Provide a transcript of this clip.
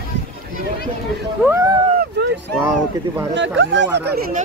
वाव, किती भारी चांगलं वारा आला.